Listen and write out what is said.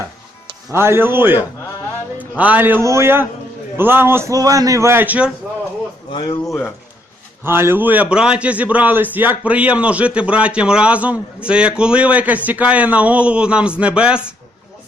Алілуя! Алілуя! Благословенний вечір. Алілуя. Алілуя, браття зібрались. Як приємно жити братям разом. Це як олива, яка стікає на голову нам з небес.